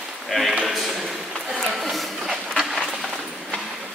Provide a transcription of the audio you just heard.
Very good.